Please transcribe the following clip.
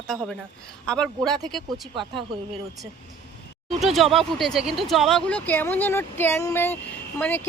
পাতা হবে না, আবার গোড়া থেকে কচি পাতা হয়ে বেরোচ্ছে। দুটো জবা ফুটেছে, কিন্তু জবাগুলো কেমন যেন ট্যাং মানে।